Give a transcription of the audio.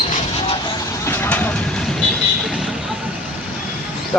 તો.